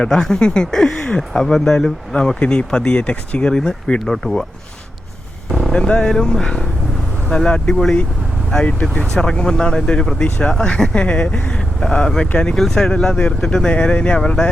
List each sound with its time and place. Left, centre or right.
0.0 s speech: centre
5.5 s vehicle: centre
6.0 s speech: centre
11.8 s speech: centre
12.3 s speech: left
12.5 s speech: centre